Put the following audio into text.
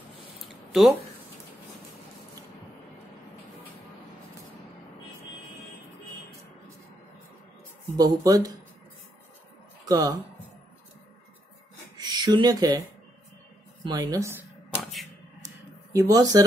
तो बहुपद का शून्यक है -5। ये बहुत सरल।